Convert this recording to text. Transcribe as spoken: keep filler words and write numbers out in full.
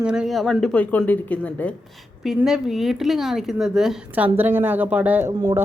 ഇങ്ങനെ വണ്ടി പോയിക്കൊണ്ടിരിക്കുന്നുണ്ട്. പിന്നെ വീട്ടിൽ കാണിക്കുന്നത് ചന്ദ്രൻ ഇങ്ങനെ ആകെപ്പാടെ മൂഡ്.